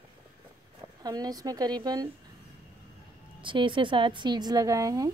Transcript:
हमने इसमें करीबन 6 से 7 सीड्स लगाए हैं।